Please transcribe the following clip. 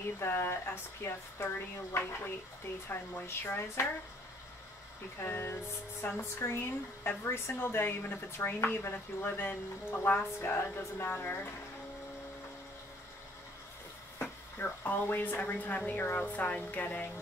The SPF 30 Lightweight Daytime Moisturizer, because sunscreen every single day, even if it's rainy, even if you live in Alaska, it doesn't matter. You're always, every time that you're outside, getting